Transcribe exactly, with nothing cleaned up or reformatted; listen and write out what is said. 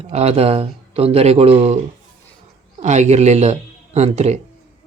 ಆದ ತೊಂದರೆಗಳು ಆಗಿರಲಿಲ್ಲ ಅಂತ್ರಿ.